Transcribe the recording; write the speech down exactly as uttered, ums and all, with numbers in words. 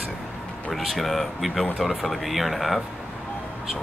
We're just gonna, we've been without it for like a year and a half. So.